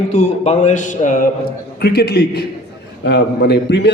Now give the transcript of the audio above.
কিন্তু Bangladesh cricket league মানে premier.